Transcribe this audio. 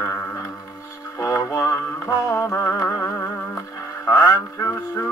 For one moment, and too soon.